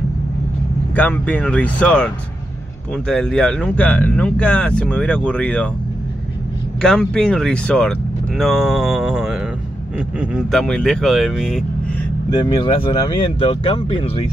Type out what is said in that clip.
Camping Resort, Punta del Diablo. Nunca, nunca se me hubiera ocurrido. Camping Resort. No, está muy lejos de mi razonamiento. Camping Resort.